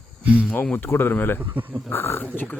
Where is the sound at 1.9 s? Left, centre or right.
Left.